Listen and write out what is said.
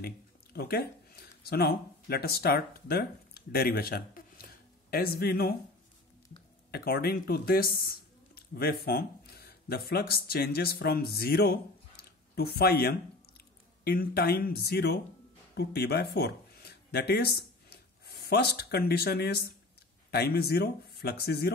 Okay, so now let us start the derivation. As we know, according to this waveform, the flux changes from 0 to phi m in time 0 to t by 4. That is, first condition is time is 0, flux is 0.